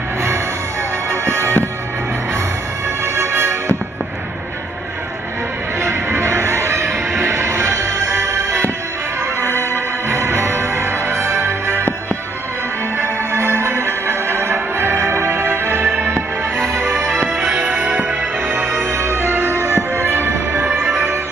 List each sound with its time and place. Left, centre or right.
1.2 s music: right
3.2 s music: right
5.8 s music: right
12.9 s music: right
17.1 s music: centre
18.8 s music: right
20.5 s music: centre